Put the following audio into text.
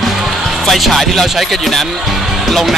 ไฟฉายที่เราใช้กันอยู่นั้น ลง